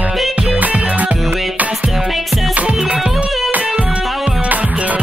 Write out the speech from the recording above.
Make it better, do it faster, makes us stronger more than ever. Hour after.